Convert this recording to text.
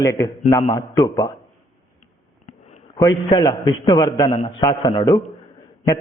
ನಮ ತೂಪ. ಹೊಯ್ಸಳ ವಿಷ್ಣುವರ್ಧನನ ಶಾಸನೊಡು.